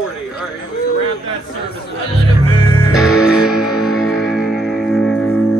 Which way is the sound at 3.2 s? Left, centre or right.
Centre.